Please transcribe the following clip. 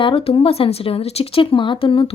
ಯಾರು ತುಂಬ ಸೆನ್ಸಿಟಿವ್ ಅಂದರೆ ಚಿಕ್ಕ ಚಿಕ್ಕ ಮಾತನ್ನು.